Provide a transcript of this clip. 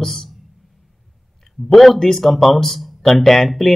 Both these compounds contain